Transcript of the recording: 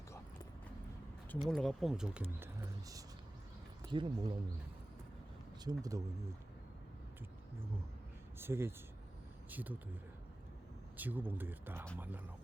좀 올라가 보면 좋겠는데, 아이씨, 길을 몰라면 전부 다 이거 세계 지도도 이래, 지구봉도 이래 다 만들라고.